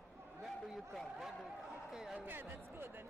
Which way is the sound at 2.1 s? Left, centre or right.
Right.